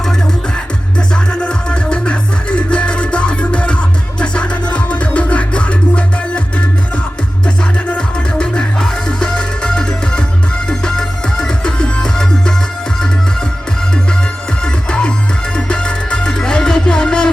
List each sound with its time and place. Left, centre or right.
0.9 s music: centre
14.6 s music: centre